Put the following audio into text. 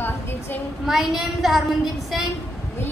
Akashdeep Singh. My name is Harmandeep Singh. We